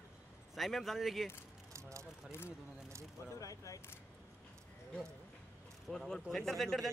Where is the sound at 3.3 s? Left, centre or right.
Left.